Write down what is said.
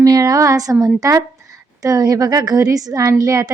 मेळावा असं म्हणतात. तर हे बघा, घरीच आणले आता.